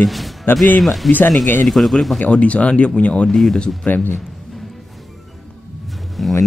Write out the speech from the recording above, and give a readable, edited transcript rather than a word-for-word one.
Tapi bisa nih kayaknya dikulik-kulik pakai Odi, soalnya dia punya Odi udah Supreme sih. Nah, ini.